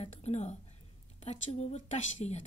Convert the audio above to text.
رٮ۪تُک ناو۔ پَتہٕ چھِ گوٚبُر تشریح یَتھ۔